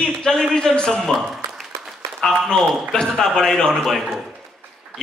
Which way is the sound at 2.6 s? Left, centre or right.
Centre.